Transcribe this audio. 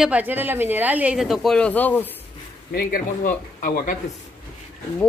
Para echarle la mineral y ahí se tocó los ojos. Miren qué hermosos aguacates.